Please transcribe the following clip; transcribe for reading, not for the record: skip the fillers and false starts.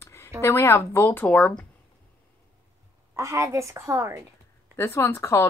Then we have Voltorb. I had this card. This one's called